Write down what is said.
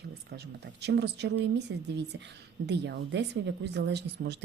Скажімо так. Чим розчарує місяць, дивіться, диявол, десь ви в якусь залежність можете.